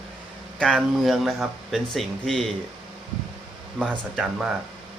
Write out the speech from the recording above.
การเมืองนะครับเป็นสิ่งที่ มหัศจรรย์มาก